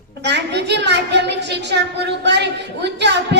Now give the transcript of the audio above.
ગાંધીજી માધ્યમિક શિક્ષણ પૂરું કરી ઉચ્ચ અભ્યાસ.